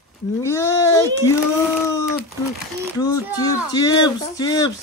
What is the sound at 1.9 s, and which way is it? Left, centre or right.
Speech, centre.